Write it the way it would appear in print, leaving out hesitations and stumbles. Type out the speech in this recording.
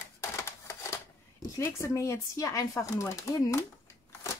Ich lege sie mir jetzt hier einfach nur hin.